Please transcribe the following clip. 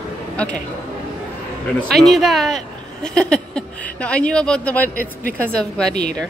Okay. And I knew that. No, I knew about the one. It's because of Gladiator.